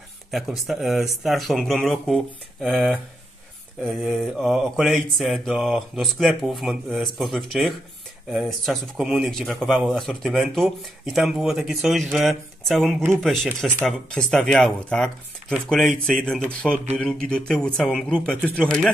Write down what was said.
Taką starszą grą roku o kolejce do sklepów spożywczych z czasów komuny, gdzie brakowało asortymentu i tam było takie coś, że całą grupę się przestawiało, tak? Że w kolejce jeden do przodu, drugi do tyłu, całą grupę. Tu jest trochę inaczej.